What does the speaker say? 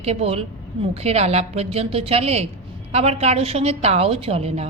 কেবল মুখের আলাপ পর্যন্ত চলে, আবার কারোর সঙ্গে তাও চলে না।